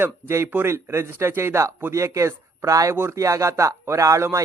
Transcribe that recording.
ജയ്പൂരിൽ രജിസ്റ്റർ ചെയ്ത പുതിയ കേസ് പ്രായപൂർത്തിയാകാത്ത ഒരാളുമായി.